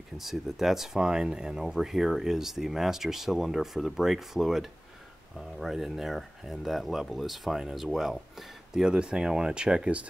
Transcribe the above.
You can see that that's fine, and over here is the master cylinder for the brake fluid right in there, and that level is fine as well. The other thing I want to check is